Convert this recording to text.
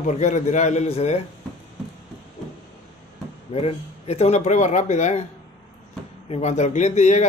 Por qué retirar el LCD. Miren, esta es una prueba rápida, ¿eh? En cuanto el cliente llega,